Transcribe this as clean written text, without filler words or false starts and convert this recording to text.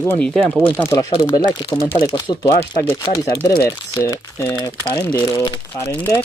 Secondi di tempo. Voi intanto lasciate un bel like e commentate qua sotto hashtag Charizard Reverse, Farendero, Farendex.